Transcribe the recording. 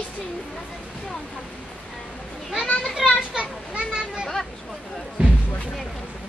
My mamy troszkę, my mamy. To napisz motyle.